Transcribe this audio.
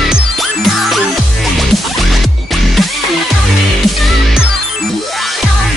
(no speech)